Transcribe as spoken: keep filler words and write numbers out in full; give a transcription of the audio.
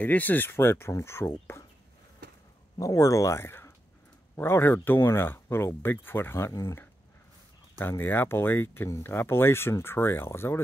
Hey, this is Fred from Troop. Nowhere to lie. We're out here doing a little Bigfoot hunting down the Appalachian, Appalachian Trail. Is that what it